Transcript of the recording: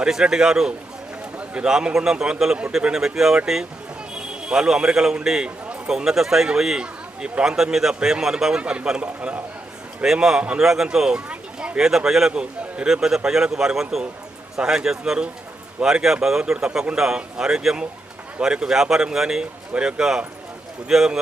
హరీష్ రెడ్డి గారు ఈ రామగుండం ప్రాంతంలో పుట్టి పెరిగిన వ్యక్తి కాబట్టి వాళ్ళు అమెరికాలో ఉండి ఒక ఉన్నత స్థాయికి పోయి ఈ ప్రాంతం మీద ప్రేమ అనురాగంతో పేద ప్రజలకు, నిరుపేద ప్రజలకు వారి వంతు సహాయం చేస్తున్నారు. వారికి ఆ భగవంతుడు తప్పకుండా ఆరోగ్యము, వారి యొక్క వ్యాపారం కానీ వారి యొక్క ఉద్యోగం.